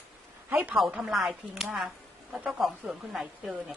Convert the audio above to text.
ให้เผาทำลายทิ้งนะคะถ้าเจ้าของสวนคนไหนเจอเนี่ย